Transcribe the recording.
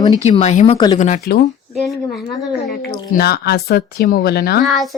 దేవునికి మహిమ కలుగునట్లు, దేవునికి మహిమ కలుగునట్లు, నా అసత్యము వలన. నా.